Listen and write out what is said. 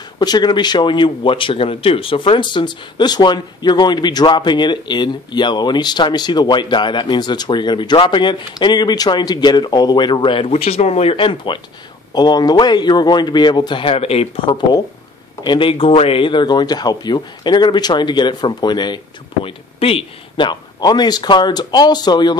which are going to be showing you what you're going to do. So for instance, this one, you're going to be dropping it in yellow, and each time you see the white die, that means that's where you're going to be dropping it, and you're going to be trying to get it all the way to red, which is normally your endpoint. Along the way, you're going to be able to have a purple and a gray that are going to help you, and you're going to be trying to get it from point A to point B. Now, on these cards also, you'll